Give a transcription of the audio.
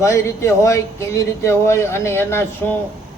કઈ રીતે હોય, કેવી રીતે હોય અને એના શું